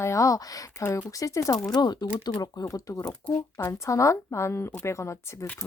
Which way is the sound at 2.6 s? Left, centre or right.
Left.